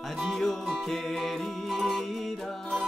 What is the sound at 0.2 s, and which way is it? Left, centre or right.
Music, centre.